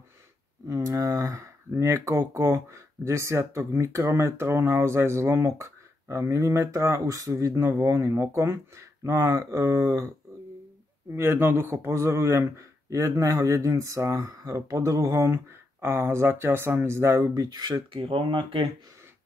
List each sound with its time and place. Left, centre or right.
0.7 s speech: right
11.1 s speech: right
14.4 s speech: right
15.2 s speech: right
17.3 s speech: right